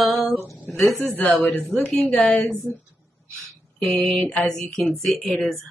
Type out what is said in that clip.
This is how it is looking, guys, and as you can see, it is